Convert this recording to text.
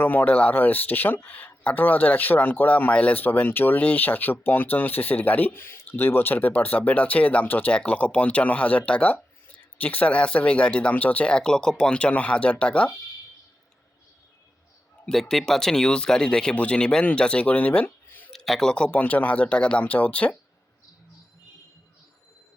Model, 18 registration, 18,100 run করা, mileage পাবেন 40, 755 সিসির গাড়ি, 2 বছর পেপার আপডেট আছে। দাম হচ্ছে 1,55,000 টাকা। জিক্সার SF এই গাড়িটির দাম হচ্ছে 1,55,000 টাকা। দেখতেই পাচ্ছেন, ইউজ গাড়ি, দেখে বুঝে নেবেন, যাচাই করে নেবেন। 1,55,000 টাকা দাম চাওয়া হচ্ছে।